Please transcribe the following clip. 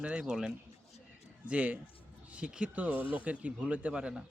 আপনারাই বলেন যে শিক্ষিত লোকের কি ভুল হতে পারে না?